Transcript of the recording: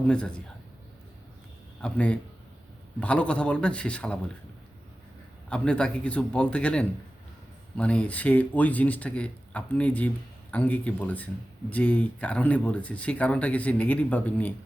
মেজাজি হয়। আপনি ভালো কথা বলবেন, সে শালা বলে ফেলবে। আপনি তাকে কিছু বলতে গেলেন, মানে সে ওই জিনিসটাকে আপনি যে আঙ্গিকে বলেছেন, যেই কারণে বলেছেন, সেই কারণটাকে সে নেগেটিভভাবে নিয়ে।